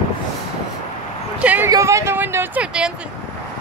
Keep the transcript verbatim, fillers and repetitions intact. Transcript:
Can we go by the window and start dancing?